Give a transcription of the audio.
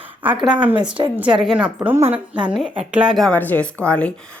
అక్కడ ఆ మిస్టేక్ జరిగినప్పుడు మనం దాన్ని ఎట్లా కవర్ చేసుకోవాలి?